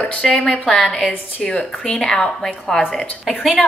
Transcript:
Today my plan is to clean out my closet. I clean out